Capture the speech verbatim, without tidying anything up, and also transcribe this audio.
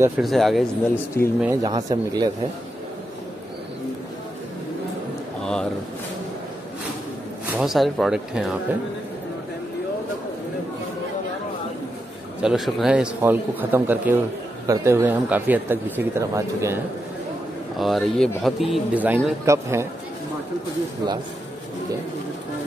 फिर से आ गए जिंदल स्टील में, जहाँ से हम निकले थे। और बहुत सारे प्रोडक्ट हैं यहाँ पे। चलो शुक्र है इस हॉल को ख़त्म करके करते हुए हम काफ़ी हद तक पीछे की तरफ आ चुके हैं। और ये बहुत ही डिज़ाइनर कप है ग्लास के।